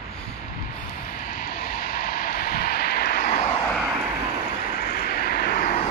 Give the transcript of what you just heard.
(no speech)